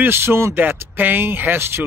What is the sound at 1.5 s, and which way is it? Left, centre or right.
Speech, right.